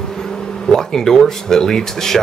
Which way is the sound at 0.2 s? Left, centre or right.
Centre.